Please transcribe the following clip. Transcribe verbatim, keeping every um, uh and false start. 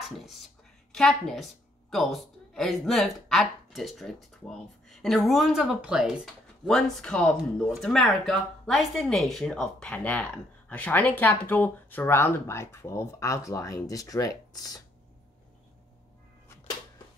Katniss. Katniss Ghost is lived at District twelve. In the ruins of a place once called North America lies the nation of Panem, a shining capital surrounded by twelve outlying districts.